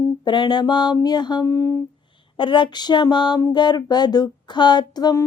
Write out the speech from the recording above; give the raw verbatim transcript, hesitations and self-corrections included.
ಪ್ರಣಮಾಮ್ಯಹಂ. ರಕ್ಷ ಮಾಂ ಗರ್ಭದುಃಖಾತ್ವಂ.